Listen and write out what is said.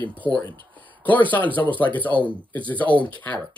Important. Coruscant is almost like its own character.